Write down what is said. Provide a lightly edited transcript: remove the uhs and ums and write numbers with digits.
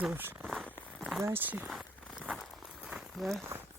Вздовж дачі. Да?